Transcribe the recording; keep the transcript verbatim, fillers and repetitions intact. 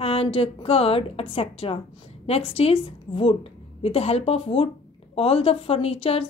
And curd, et cetera. Next is wood. With the help of wood, all the furniture.